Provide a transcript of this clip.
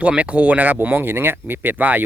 ท่วมแมคโครนะครับผมมองเห็นอย่างเงี้ยมีเป็ดว่ายอยู่